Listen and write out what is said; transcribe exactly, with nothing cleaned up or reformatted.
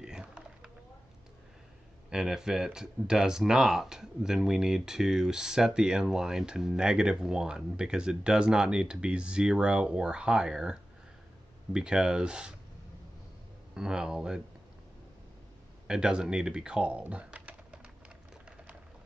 And if it does not, then we need to set the end line to negative one, because it does not need to be zero or higher, because, well, it, it doesn't need to be called.